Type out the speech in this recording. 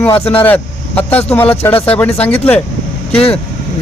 वाचणार आहात. आत्ताच तुम्हाला छेडा साहेबांनी सांगितलंय की.